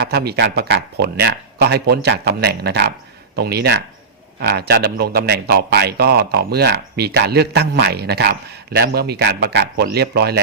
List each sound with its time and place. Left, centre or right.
0.0 s speech: right